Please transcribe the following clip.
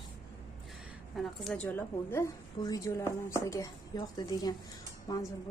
Mana, qizlarjonlar, bo'ldi. Bu videolarim ham sizlarga yoqdi degan manzur.